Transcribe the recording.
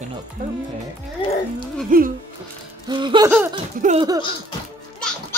Up her pack.